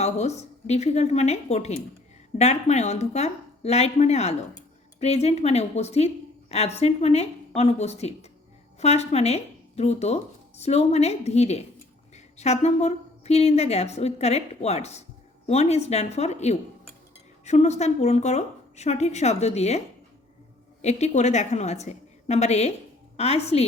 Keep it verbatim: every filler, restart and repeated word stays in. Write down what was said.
সহজ, ডিফিকাল্ট মানে কঠিন, ডার্ক মানে অন্ধকার, লাইট মানে আলো, প্রেজেন্ট মানে উপস্থিত, অ্যাবসেন্ট মানে অনুপস্থিত, ফাস্ট মানে দ্রুত, স্লো মানে ধীরে। সাত নম্বর, Fill in the gaps with correct words. One is done for you. শূন্যস্থান পূরণ করো সঠিক শব্দ দিয়ে। একটি করে দেখানো আছে। Number A, I sleep.